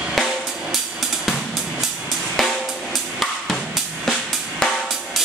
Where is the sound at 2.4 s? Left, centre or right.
Centre.